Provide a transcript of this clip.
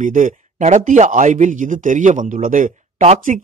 மீது நடத்திய ஆய்வில் இது தெரிய வந்துள்ளது. டாக்ஸிக்.